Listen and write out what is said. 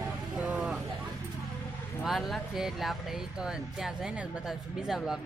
તો વાર લાગશે, એટલે આપણે એ તો ત્યાં જઈને જ બતાવીશું બીજા બ્લોગ.